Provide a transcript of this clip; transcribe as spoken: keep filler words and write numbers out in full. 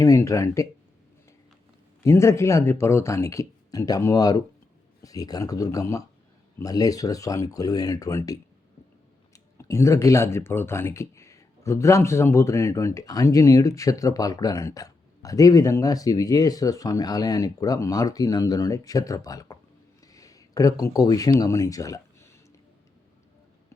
ఏంట్రా అంటే ఇంద్రకీలాద్రి పర్వతానికి అంటే అమ్మవారు శ్రీ కనకదుర్గమ్మ మల్లేశ్వర స్వామి కొలువైనటువంటి ఇంద్రకీలాద్రి పర్వతానికి రుద్రాంశ సంభూతుడైనటువంటి ఆంజనేయుడు క్షేత్రపాలకుడు అని అంటారు. అదేవిధంగా శ్రీ విజయేశ్వర స్వామి ఆలయానికి కూడా మారుతి నందనుడే క్షేత్రపాలకుడు. ఇక్కడ ఇంకో విషయం గమనించాలి.